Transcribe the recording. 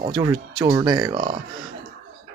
就是那个。